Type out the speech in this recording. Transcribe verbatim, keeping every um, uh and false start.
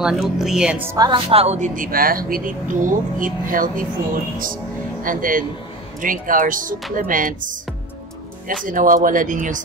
Nutrients. Parang tao din, di ba? We need to eat healthy foods and then drink our supplements kasi nawawala din yung.